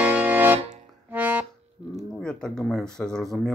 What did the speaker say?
Ну, я так думаю, все зрозуміло.